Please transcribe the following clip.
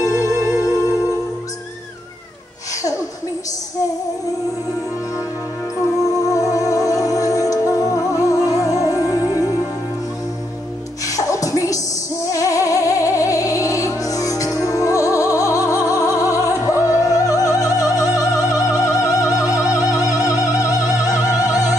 Help me say goodbye. Help me say goodbye.